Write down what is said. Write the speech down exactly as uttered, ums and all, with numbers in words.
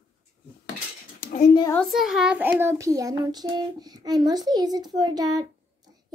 And I also have a little piano chair. I mostly use it for that.